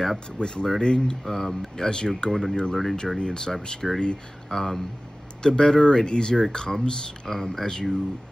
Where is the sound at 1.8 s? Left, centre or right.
Left.